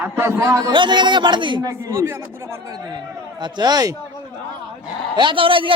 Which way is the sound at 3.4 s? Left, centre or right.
Right.